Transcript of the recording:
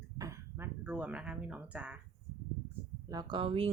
อ่ะมัดรวมนะคะพี่น้องจ๋า แล้วก็วิ่ง